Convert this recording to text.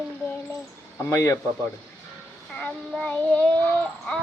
அம்மையே அப்பா பாடு. அம்மையே.